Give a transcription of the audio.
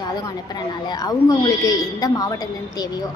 ஜாதகம் அனுப்புகிறனால அவங்கவுங்களுக்கு எந்த மாவட்டத்துலேருந்து தேவையோ.